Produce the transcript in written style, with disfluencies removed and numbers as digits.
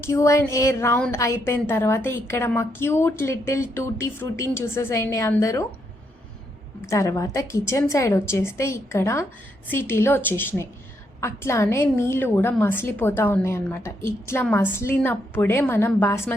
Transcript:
Q&A round అయిపోయిన తర్వాత ఇక్కడ మా cute little tutti ఫ్రూటీని చూసేసేయండి అందరూ. తర్వాత కిచెన్ సైడ్ వచ్చేస్తే ఇక్కడ సిటీలో వచ్చేసినాయి. అట్లానే నీళ్ళు కూడా మసిలిపోతూ ఉన్నాయి అన్నమాట. ఇట్లా మసిలినప్పుడే మనం బాస్మతి.